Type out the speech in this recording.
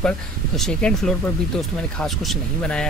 पर। तो second floor पर भी दोस्तों मैंने खास कुछ नहीं बनाया।